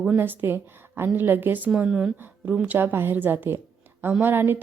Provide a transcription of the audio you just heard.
बघून असते आणि लगेच म्हणून रूमच्या बाहेर जाते. अमर आणि.